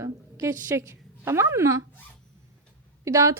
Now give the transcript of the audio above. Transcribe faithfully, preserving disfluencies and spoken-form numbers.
Geçecek. Tamam mı? Bir daha.